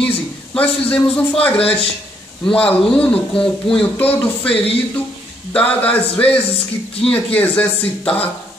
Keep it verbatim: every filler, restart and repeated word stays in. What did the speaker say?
Nós fizemos um flagrante. Um aluno com o punho todo ferido, dadas as vezes que tinha que exercitar.